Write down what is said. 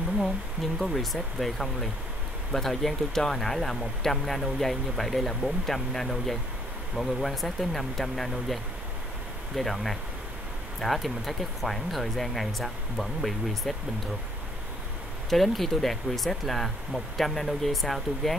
Đúng không? Nhưng có reset về không liền. Và thời gian tôi cho hồi nãy là 100 nano giây, như vậy đây là 400 nano giây. Mọi người quan sát tới 500 nano giây giai đoạn này. Đó, thì mình thấy cái khoảng thời gian này sao? Vẫn bị reset bình thường. Cho đến khi tôi đạt reset là 100 nano giây sau, tôi gán.